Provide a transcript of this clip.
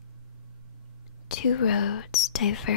Two roads diverge.